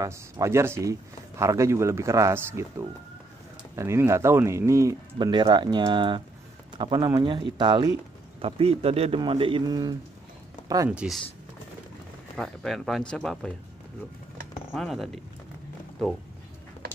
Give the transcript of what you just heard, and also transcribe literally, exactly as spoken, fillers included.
Wajar sih, harga juga lebih keras gitu. Dan ini nggak tahu nih, ini benderanya apa namanya, Itali, tapi tadi ada made in Prancis. Pra- Prancis apa apa ya? Dulu. Mana tadi? Tuh.